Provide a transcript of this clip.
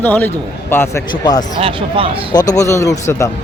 হলেই দেবো। 5, 105। 105। কত পর্যন্ত উঠছে দাম?